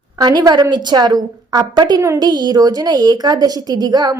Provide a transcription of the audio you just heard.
అని వరమిచ్చారు. అప్పటి నుండి ఈ రోజున ఏకాదశి తిథిగా.